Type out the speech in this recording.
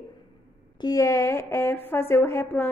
Que é fazer o